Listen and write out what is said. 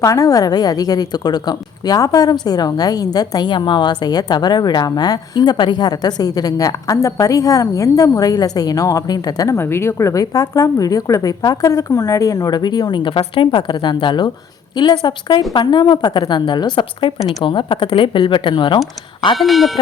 பண வரவை அதிகரித்து கொடுக்கும். வியாபாரம் செய்கிறவங்க இந்த தை அமாவாசையை தவற விடாமல் இந்த பரிகாரத்தை செய்திடுங்க. அந்த பரிகாரம் எந்த முறையில் செய்யணும் அப்படின்றத நம்ம வீடியோக்குள்ளே போய் பார்க்கலாம். வீடியோக்குள்ளே போய் பார்க்கறதுக்கு முன்னாடி என்னோட வீடியோ நீங்கள் ஃபஸ்ட் டைம் பார்க்குறதா இருந்தாலும் இல்லை சப்ஸ்கிரைப் பண்ணாமல் பார்க்குறதா இருந்தாலும் சப்ஸ்கிரைப் பண்ணிக்கோங்க. பக்கத்துலேயே பெல் பட்டன் வரும், அதை நீங்கள்